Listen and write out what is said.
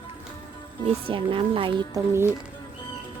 มีเสียงน้ำไหลอยู่ตรงนี้